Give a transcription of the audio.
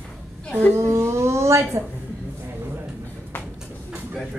Lights up. You guys ready?